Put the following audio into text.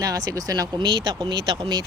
Na kasi gusto nang kumita, kumita, kumita.